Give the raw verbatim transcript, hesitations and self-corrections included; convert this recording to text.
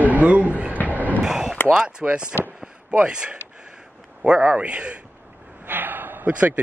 Move. Plot twist. Boys, where are we? Looks like the